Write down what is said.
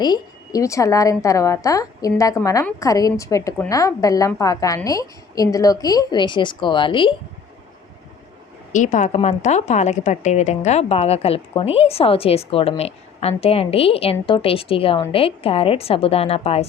ఇవి చల్లారిన తర్వాత ఇందాక మనం కరిగించి పెట్టుకున్న బెల్లం పాకాన్ని ఇందులోకి వేసేసుకోవాలి. ఈ పాకమంతా పాలకి పట్టే విధంగా బాగా కలుపుకొని సర్వ్ చేసుకోవడమే. అంతే అండి, ఎంతో టేస్టీగా ఉండే క్యారెట్ సబుదానా పాయసం.